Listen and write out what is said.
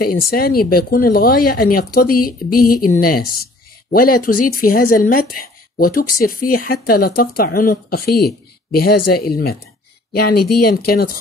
إنسان يبقى يكون الغاية أن يقتدي به الناس، ولا تزيد في هذا المدح وتكسر فيه حتى لا تقطع عنق أخيك بهذا المدح. يعني دي كانت.